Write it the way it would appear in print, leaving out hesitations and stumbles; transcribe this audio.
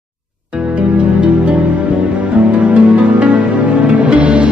(no speech)